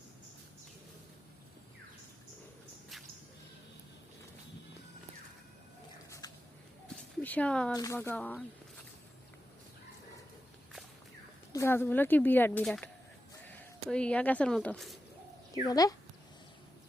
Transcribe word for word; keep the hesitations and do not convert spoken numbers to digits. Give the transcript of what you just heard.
বিশাল বাগান, গাছগুলো কি বিরাট বিরাট, ওই ইয়া গাছের মতো, কি বলে।